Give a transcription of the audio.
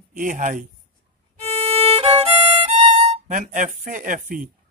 A high, then F A F E.